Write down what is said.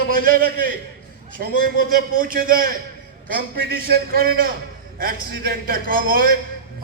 বজায় রাখে, সময় মতো পৌঁছে দেয়, কম্পিটিশন করে না, অ্যাক্সিডেন্টটা কম হয়।